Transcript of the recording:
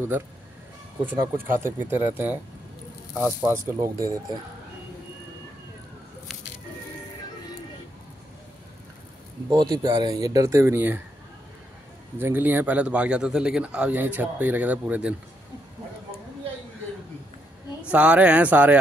उधर कुछ ना कुछ खाते पीते रहते हैं, आसपास के लोग दे देते हैं। बहुत ही प्यारे हैं ये, डरते भी नहीं हैं। जंगली हैं, पहले तो भाग जाते थे लेकिन अब यहीं छत पे ही लगे थे पूरे दिन। सारे हैं, सारे।